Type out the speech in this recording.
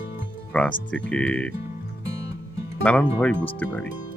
France থেকে নানানভাবেই বুঝতে পারি।